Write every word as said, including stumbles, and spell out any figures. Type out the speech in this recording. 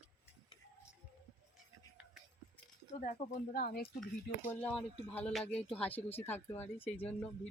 তো দেখো বন্ধুরা, আমি একটু ভিডিও করলাম আর একটু ভালো লাগে, একটু হাসি খুশি থাকতে পারি, সেই জন্য।